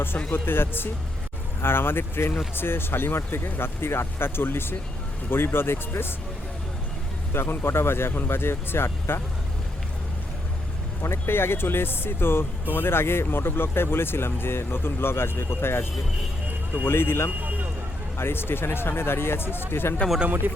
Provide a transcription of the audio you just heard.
দর্শন করতে যাচ্ছি। আর আমাদের ট্রেন হচ্ছে শালিমার থেকে রাত্রির 8:40-এ গরিব রথ এক্সপ্রেস। তো এখন কটা বাজে? এখন বাজে হচ্ছে 8টা। অনেকটাই আগে চলে এসেছি। তো তোমাদের আগে মোটো ব্লগটাই বলেছিলাম যে নতুন ব্লগ আসবে, কোথায় আসবে, তো বলেই দিলাম। আর এই স্টেশনের সামনে দাঁড়িয়ে আছি। স্টেশনটা মোটামুটি।